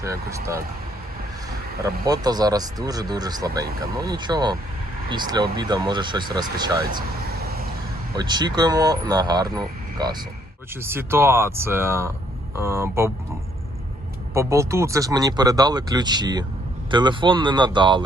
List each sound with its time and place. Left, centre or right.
0.0 s speech: centre
1.8 s speech: centre
7.4 s a sound: right
8.1 s speech: centre
14.3 s speech: centre